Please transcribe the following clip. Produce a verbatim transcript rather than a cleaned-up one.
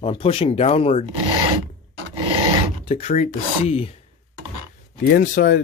I'm pushing downward to create the C. The inside.